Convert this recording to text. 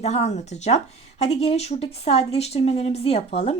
Daha anlatacağım. Hadi gelin şuradaki sadeleştirmelerimizi yapalım.